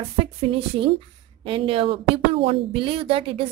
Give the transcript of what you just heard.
Perfect finishing, and people won't believe that it is.